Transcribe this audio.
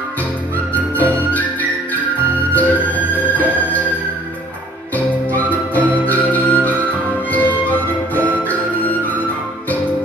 (no speech)